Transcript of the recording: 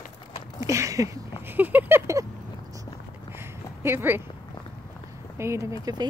Avery, are you gonna make a baby?